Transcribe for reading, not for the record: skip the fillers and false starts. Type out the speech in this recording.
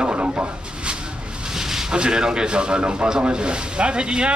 200，阁一个人加跳出来200送一个。来，提钱。